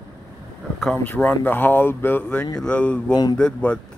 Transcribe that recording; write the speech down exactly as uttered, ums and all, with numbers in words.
Here comes Rhonda Hall building, a little wounded, but.